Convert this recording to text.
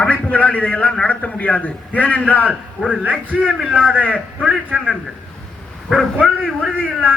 அமைப்புகளால் இதையெல்லாம் நடத்த முடியாது. ஏனென்றால் ஒரு லட்சியம் இல்லாத தொழிற்சங்கங்கள், ஒரு கொள்கை உறுதி இல்லாத.